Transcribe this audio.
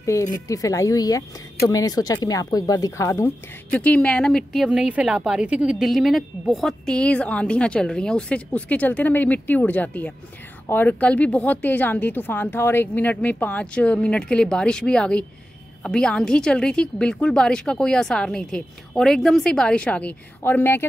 पे मिट्टी फैलाई हुई है, तो मैंने सोचा कि मैं आपको एक बार दिखा दूं, क्योंकि मैं ना मिट्टी अब नहीं फैला पा रही थी, क्योंकि दिल्ली में ना बहुत तेज़ आंधियाँ चल रही हैं, उसके चलते ना मेरी मिट्टी उड़ जाती है। और कल भी बहुत तेज़ आंधी तूफान था और 1 मिनट में 5 मिनट के लिए बारिश भी आ गई। अभी आंधी चल रही थी, बिल्कुल बारिश का कोई आसार नहीं थे और एकदम से बारिश आ गई। और मैं क्या